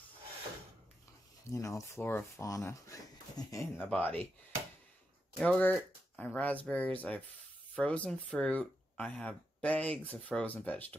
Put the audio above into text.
You know, flora fauna in the body. Yogurt, I have raspberries, I have frozen fruit, I have bags of frozen vegetables.